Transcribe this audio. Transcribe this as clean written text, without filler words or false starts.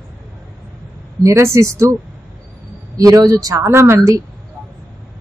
నిరసిస్తూ ఈరోజు చాలామంది.